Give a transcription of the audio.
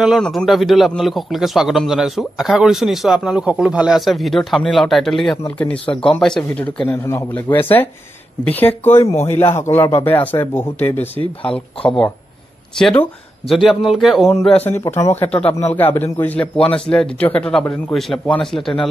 চেনেলৰ নতুন এটা ভিডিঅ'লৈ আপোনালোক সকলোকে স্বাগতম জনাইছো। আশা কৰিছো নিশ্চয় আপোনালোক সকলো ভালে আছে। ভিডিঅ'ৰ থাম্বনেইল আৰু টাইটেল দেখি আপোনালোকে নিশ্চয় গম পাইছে ভিডিঅ'টো কেনেধৰণৰ হ'বলৈ গৈ আছে। বিশেষকৈ মহিলাসকলৰ বাবে আছে বহুতেই বেছি ভাল খবৰ। যিহেতু যদি আপোনালোকে অৰুণোদয় আঁচনি প্ৰথমৰ ক্ষেত্ৰত আপোনালোকে আবেদন কৰিছিলে, পোৱা নাছিলে, দ্বিতীয় ক্ষেত্ৰত আবেদন কৰিছিলে, পোৱা নাছিলে, তেনেহ'লে।